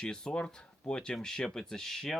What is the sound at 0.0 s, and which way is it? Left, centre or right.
Speech, centre.